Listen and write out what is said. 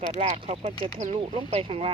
ก็รากเขาก็จะทะลุลงไปข้างล่าง